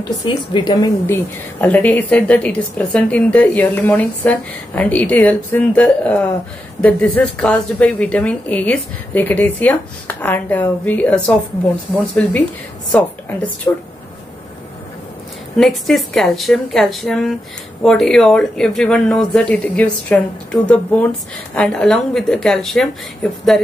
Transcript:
To see is vitamin D. Already I said that it is present in the early morning sun and it helps in the disease caused by vitamin A is rickettsia, and soft bones will be soft. Understood? Next is calcium. Calcium, what you all, everyone knows that it gives strength to the bones, and along with the calcium, if there